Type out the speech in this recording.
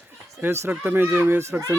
యేసు రక్తమే జయం, యేసు రక్తమే.